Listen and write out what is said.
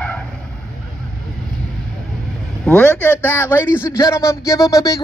Look at that, ladies and gentlemen. Give him a big